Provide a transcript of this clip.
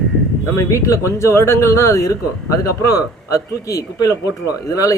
நம்ம வீட்டில் கொஞ்சம் வருடங்கள் தான் அது இருக்கும், அதுக்கப்புறம் அது தூக்கி குப்பையில் போட்டுருவோம். இதனால